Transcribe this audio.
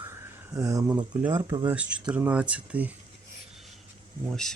Монокуляр ПВС 14. Ось.